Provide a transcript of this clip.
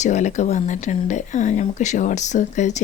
പോലൊക്കെ വന്നിട്ടുണ്ട്. നമുക്ക് ഷോർട്സൊക്കെ.